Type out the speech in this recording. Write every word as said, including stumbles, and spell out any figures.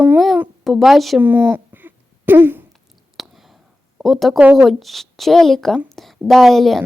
Ми побачимо отакого челіка. Далі.